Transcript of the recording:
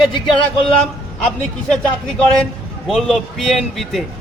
জিজ্ঞাসা করলাম আপনি কিসে চাকরি করেন, বলল পিএনবিতে।